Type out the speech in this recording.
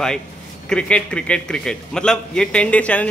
भाई cricket cricket cricket, मतलब ये 10 डेज चैलेंज।